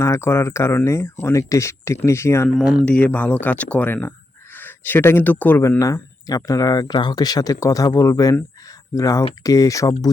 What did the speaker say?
না করার কারণে অনেক টেকনিশিয়ান মন দিয়ে ভালো কাজ করে না। সেটা কিন্তু করবেন না। আপনারা গ্রাহকের সাথে কথা বলবেন, গ্রাহককে সব।